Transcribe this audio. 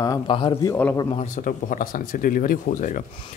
बाहर भी all over Maharashtra तक बहुत आसानी से डिलीवरी हो जाएगा।